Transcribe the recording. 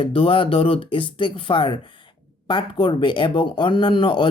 দোয়া, দরুদ, ইস্তেগফার পাঠ করবে এবং অন্যান্য।